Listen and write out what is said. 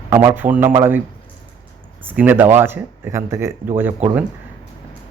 আমার phone number আমি স্ক্রিনে দেওয়া আছে, এখান থেকে যোগাযোগ করবেন।